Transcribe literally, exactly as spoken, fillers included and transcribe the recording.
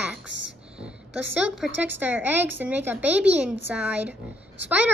The silk protects their eggs and make a baby inside. Spider.